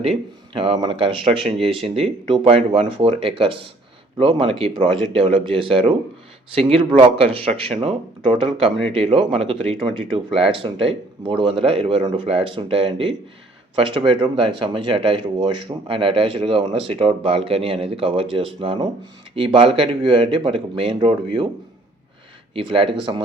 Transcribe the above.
మన కన్స్ట్రక్షన్ చేసింది. 2.14 ఎకర్స్లో మనకి ఈ ప్రాజెక్ట్ డెవలప్ చేశారు. Single block construction. Total కమ్యూనిటీలో మనకు 322 ఫ్లాట్స్ ఉంటాయి. 322 ఫ్లాట్స్ ఉంటాయండి. ఫస్ట్ బెడ్రూమ్, దానికి సంబంధించిన attached washroom and అటాచ్డ్గా ఉన్న సిట్అవుట్ బాల్కనీ అనేది కవర్ చేస్తున్నాను. ఈ బాల్కనీ వ్యూ అంటే మనకు main road view. ఈ ఫ్లాట్కి సంబంధించి.